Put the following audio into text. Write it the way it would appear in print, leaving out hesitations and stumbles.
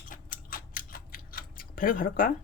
배를 가를까?